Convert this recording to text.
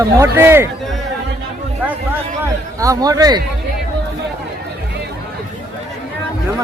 મોટી, આ મોટી.